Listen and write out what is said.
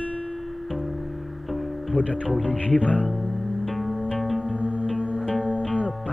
Voda tvoje živá.